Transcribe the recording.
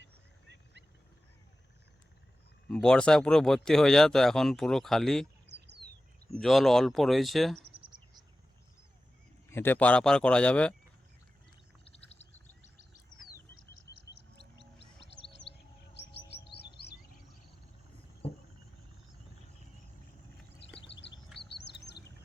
বর্ষায় পুরো ভর্তি হয়ে যায়, তো এখন পুরো খালি, জল অল্প রয়েছে, হেঁটে পারাপার করা যাবে।